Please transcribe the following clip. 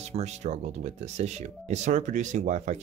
Customers struggled with this issue. It started producing Wi-Fi.